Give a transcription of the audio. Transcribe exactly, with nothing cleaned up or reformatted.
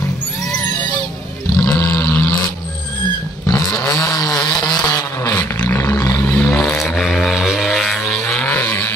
(no speech)